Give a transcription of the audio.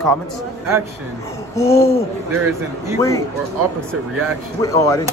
Comments? Action. Oh. There is an equal or opposite reaction. Wait, oh, I didn't.